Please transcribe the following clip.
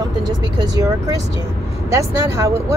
Something just because you're a Christian. That's not how it works.